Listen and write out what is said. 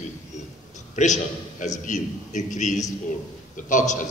The pressure has been increased or the touch has